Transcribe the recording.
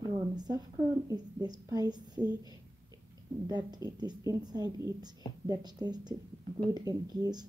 Saffron is the spicy that it is inside it that tastes good and gives.